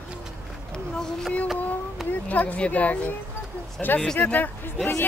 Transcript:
Много мило. Вие чак Много ми е драго. Чак сега, да.